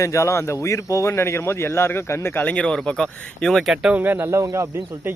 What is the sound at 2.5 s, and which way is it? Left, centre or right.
Speech, centre.